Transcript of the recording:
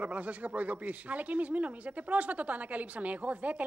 Να σας είχα προειδοποιήσει. Αλλά και εμείς μην νομίζετε, πρόσφατα το ανακαλύψαμε. Εγώ δε.